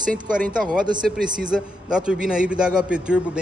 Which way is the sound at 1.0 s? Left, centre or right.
Centre.